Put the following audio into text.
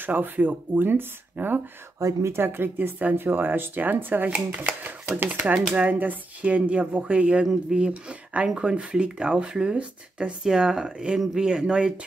Für uns. Ja. Heute Mittag kriegt ihr es dann für euer Sternzeichen. Und es kann sein, dass sich hier in der Woche irgendwie ein Konflikt auflöst, dass ihr irgendwie neue